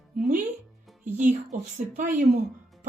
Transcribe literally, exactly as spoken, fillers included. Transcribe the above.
Ми їх обсипаємо.